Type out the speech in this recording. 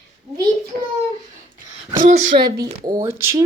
Візьму рожеві очі.